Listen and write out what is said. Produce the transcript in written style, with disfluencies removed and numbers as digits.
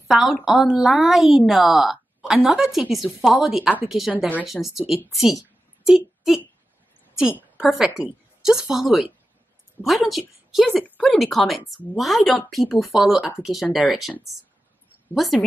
Found online. Another tip is to follow the application directions to a T. T, T, T, perfectly. Just follow it. Why don't you, here's it, put in the comments, why don't people follow application directions? What's the